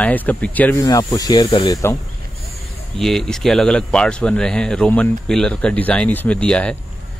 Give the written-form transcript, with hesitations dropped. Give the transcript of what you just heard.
है। इसका पिक्चर भी मैं आपको शेयर कर देता हूँ। ये इसके अलग अलग पार्ट्स बन रहे हैं। रोमन पिलर का डिज़ाइन इसमें दिया है।